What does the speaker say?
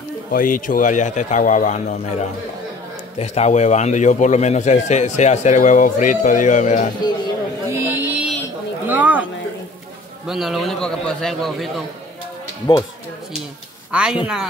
Oye, Chugar, ya te está guabando, mira. Te está huevando. Yo por lo menos sé hacer el huevo frito, digo, mira. Sí. No. Bueno, lo único que puedo hacer es huevo frito. ¿Vos? Sí. Hay una.